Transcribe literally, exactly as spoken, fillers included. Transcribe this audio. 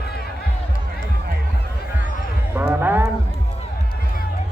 บ่นั้น.